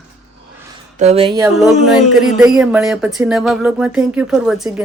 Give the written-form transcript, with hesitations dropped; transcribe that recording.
તો હવે અહીંયા વ્લોગનો એન્ડ કરી દઈએ. મળીએ પછી નવા વ્લોગમાં. Thank you for watching.